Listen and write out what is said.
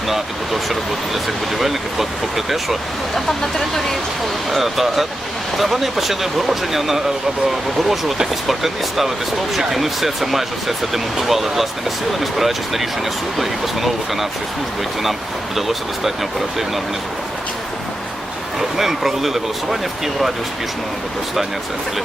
На підготовчу роботу для цих будівельників, попри те, що А там на території школи. Та вони почали обгородження, обгороджувати якісь паркани, ставити стовпчики. Ми все це, майже все це демонтували власними силами, спираючись на рішення суду і постанову виконавчої служби, яку нам вдалося достатньо оперативно організувати. От ми провалили голосування в Київраді успішно, от останнє це.